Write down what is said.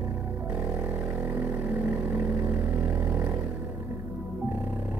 (no speech)